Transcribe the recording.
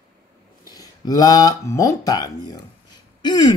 La montagne. Une.